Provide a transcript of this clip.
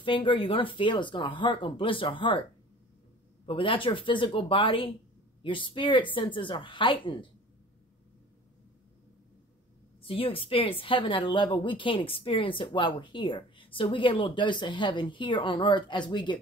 Finger, you're going to feel it's going to hurt, going to blister, hurt. But without your physical body, your spirit senses are heightened. So you experience heaven at a level we can't experience it while we're here. So we get a little dose of heaven here on earth as we get